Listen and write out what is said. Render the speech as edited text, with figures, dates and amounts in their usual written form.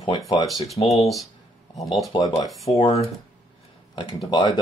0.56 moles. I'll multiply by 4. I can divide